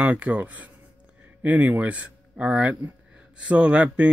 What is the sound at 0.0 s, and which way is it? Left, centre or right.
Speech, right.